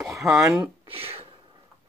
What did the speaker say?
Punch.